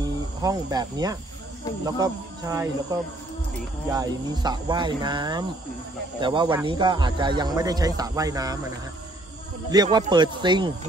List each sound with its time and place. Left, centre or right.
0.0 s speech: centre
9.7 s speech: centre